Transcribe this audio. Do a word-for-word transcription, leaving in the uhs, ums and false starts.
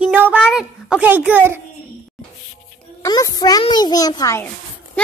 You know about it? Okay, good. I'm a friendly vampire.